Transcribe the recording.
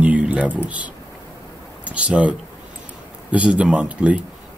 New levels. So this is the monthly.